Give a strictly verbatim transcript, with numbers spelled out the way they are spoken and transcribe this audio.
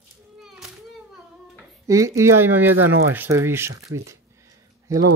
Ne, nemam. I, i ja imam jedan ovaj što je višak, vidi. Jel ovo